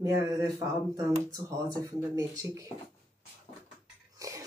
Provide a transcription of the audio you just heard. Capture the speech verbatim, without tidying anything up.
Mehrere Farben dann zu Hause von der Magic.